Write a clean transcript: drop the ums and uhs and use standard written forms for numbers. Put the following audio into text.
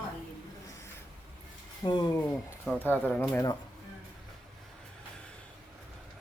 โอ้เขาท่าตลอดเนาะแม่เนาะ